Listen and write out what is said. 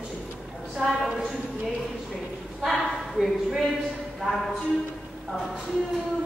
2. Other side, over 2, plie 2, straight 2, flat, ribs, ribs, lateral 2, up 2.